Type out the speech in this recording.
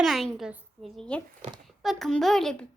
Hemen göstereyim. Bakın böyle bir